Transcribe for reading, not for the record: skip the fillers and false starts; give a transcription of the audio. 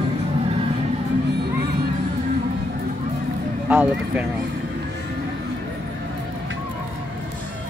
Oh, look at Finral.